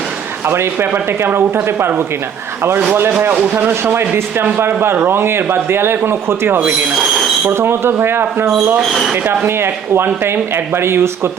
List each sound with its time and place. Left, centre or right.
0.4 s speech: right
3.5 s speech: right
6.9 s speech: centre
7.5 s speech: right
8.8 s speech: centre
9.1 s speech: right